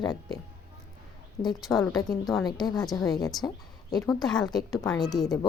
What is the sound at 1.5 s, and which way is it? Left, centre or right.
Speech, centre.